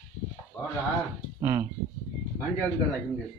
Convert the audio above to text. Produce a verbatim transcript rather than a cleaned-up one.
பவுடரா ம். மஞ்சள் கலர் வைக்க முடியாது.